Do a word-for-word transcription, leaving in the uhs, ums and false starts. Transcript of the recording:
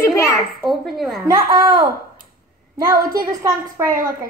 Your mouth. Open your mouth. No. No, it's either skunk spray or licorice.